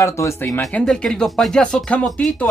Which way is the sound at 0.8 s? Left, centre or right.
Centre.